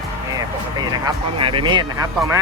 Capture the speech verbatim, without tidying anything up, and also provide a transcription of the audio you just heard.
นี่ปกตินะครับคว่ำหงายใบมีดนะครับ ต่อมา